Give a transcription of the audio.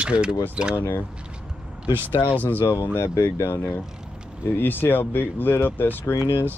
Compared to what's down there. There's thousands of them that big down there. You see how big lit up that screen is?